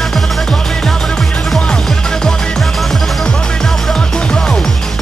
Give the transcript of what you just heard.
Coming now with the wicked in the wild. Coming now, coming now with the hardcore flow.